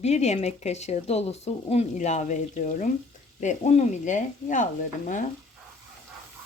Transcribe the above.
Bir yemek kaşığı dolusu un ilave ediyorum ve unum ile yağlarımı.